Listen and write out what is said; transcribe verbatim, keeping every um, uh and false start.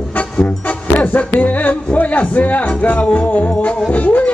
Ese tiempo ya se acabó. Uy.